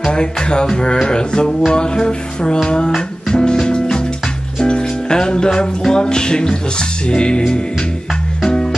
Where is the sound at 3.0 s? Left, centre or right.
Centre.